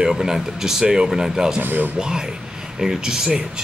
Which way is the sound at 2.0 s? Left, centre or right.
Centre.